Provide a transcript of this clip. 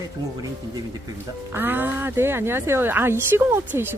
동호그린 김재민 대표입니다. 아, 네, 안녕하세요. 아, 이 시공업체이시군요.